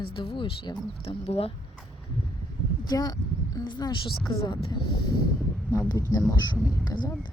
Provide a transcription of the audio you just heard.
Здивуєш, я там була. Я не знаю, що сказати. Мабуть, нема що мені казати.